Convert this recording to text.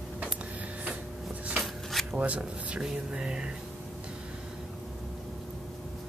There wasn't the 3 in there.